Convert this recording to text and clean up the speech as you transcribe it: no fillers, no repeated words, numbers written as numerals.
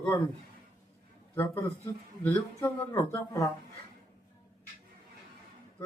आम्ही. त्या परिस्थितीत कुठलीही उपचार नव्हत्या मला.